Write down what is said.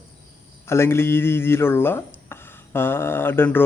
അല്ലെങ്കിൽ ഈ രീതിയിലുള്ള ഡെൻഡ്രോ.